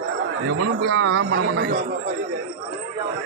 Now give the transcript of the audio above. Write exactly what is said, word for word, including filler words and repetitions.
எவனும் போய் அதான் பண்ண மாட்டாங்க.